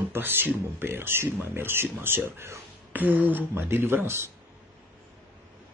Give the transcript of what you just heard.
Pas sur mon père, sur ma mère, sur ma soeur, pour ma délivrance.